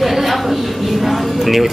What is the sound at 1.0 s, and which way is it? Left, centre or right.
Music, centre.